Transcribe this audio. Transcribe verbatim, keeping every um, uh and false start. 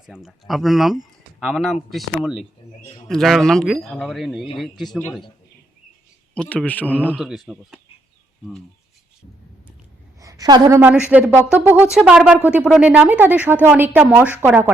আমরা। আপনার নাম? আমার নাম কৃষ্ণ মল্লিক। জায়গার নাম কি? আমরা বাড়ি এই কৃষ্ণপুরে। উত্তর কৃষ্ণপুর না? উত্তর কৃষ্ণপুর। হুম। সাধারণ মানুষদের বক্তব্য হচ্ছে, বারবার ক্ষতিপূরণের নামে তাদের সাথে অনেকটা মশকরা করা।